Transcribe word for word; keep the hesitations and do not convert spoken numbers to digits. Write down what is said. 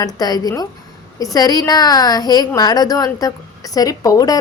ಮಾಡ್ತಾಯಿದ್ದೀನಿ. ಈ ಸರಿನ ಹೇಗೆ ಮಾಡೋದು ಅಂತ, ಸರಿ ಪೌಡರ್.